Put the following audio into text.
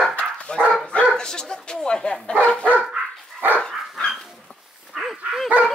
Да что ж такое?